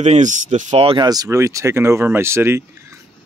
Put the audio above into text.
The thing is, the fog has really taken over my city.